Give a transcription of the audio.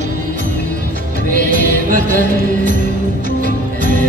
मेरे वतन।